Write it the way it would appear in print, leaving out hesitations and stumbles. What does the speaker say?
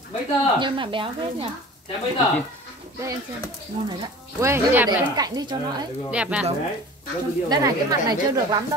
Mấy giờ? Nhưng mà béo phết nhỉ. Mấy giờ? Đây em xem. Ngon này đấy. Ui, đẹp để bên cạnh đi cho nó ấy. Đẹp à. Đây này, cái mặt này chưa được lắm đâu.